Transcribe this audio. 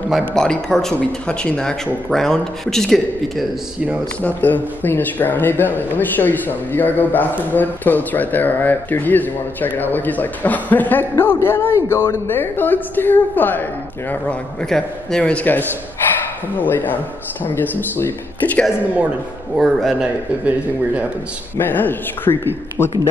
My body parts will be touching the actual ground, which is good because, you know, it's not the cleanest ground. Hey, Bentley, let me show you something. You gotta go bathroom, bud? Toilet's right there, all right? Dude, he doesn't want to check it out. Look, he's like, oh, heck no, Dad, I ain't going in there. That looks terrifying. You're not wrong. Okay. Anyways, guys, I'm gonna lay down. It's time to get some sleep. Catch you guys in the morning or at night if anything weird happens. Man, that is just creepy looking down.